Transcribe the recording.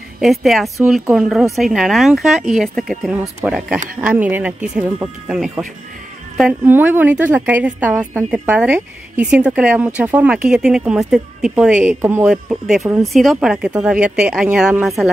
Este azul con rosa y naranja y este que tenemos por acá. Ah, miren, aquí se ve un poquito mejor. Están muy bonitos, la caída está bastante padre y siento que le da mucha forma. Aquí ya tiene como este tipo de, como de fruncido para que todavía te añada más a la